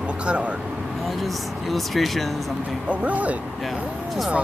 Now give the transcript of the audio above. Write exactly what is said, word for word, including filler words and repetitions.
What kind of art? Uh, just illustration, something. Oh, really? Yeah, just from.